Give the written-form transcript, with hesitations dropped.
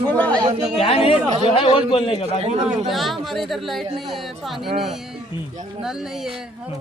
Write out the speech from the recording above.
क्या नहीं, जो है वो बोलने का, बाकी क्या हमारे इधर लाइट नहीं है, पानी नहीं है, नल नहीं है.